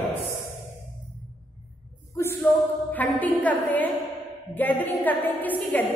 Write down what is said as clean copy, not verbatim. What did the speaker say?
कुछ लोग हंटिंग करते हैं, गैदरिंग करते हैं। किसकी गैदरिंग?